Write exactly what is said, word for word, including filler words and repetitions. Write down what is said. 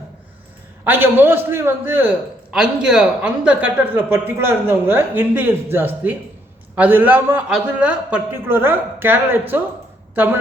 அங்கே மோஸ்ட்லி வந்து அங்கே அந்த கட்டடத்தில் பர்டிகுலராக இருந்தவங்க இந்தியன்ஸ் ஜாஸ்தி. அது இல்லாமல் அதில் பர்டிகுலராக கேரளைட்ஸும் தமிழ்.